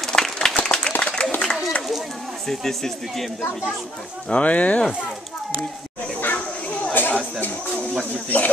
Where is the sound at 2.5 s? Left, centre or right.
Centre.